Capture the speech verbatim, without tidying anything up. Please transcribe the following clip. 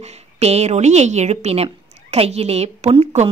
பேரொளியை எழுப்பின. கையிலே பொன் கொம்பு.